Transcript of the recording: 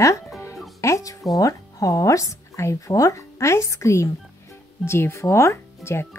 H for horse, I for ice cream, J for jackal.